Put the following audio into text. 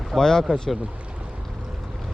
Bayağı kaçırdım.